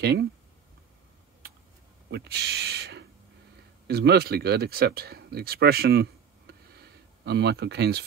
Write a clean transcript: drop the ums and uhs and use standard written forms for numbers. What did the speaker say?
King, which is mostly good, except the expression on Michael Caine's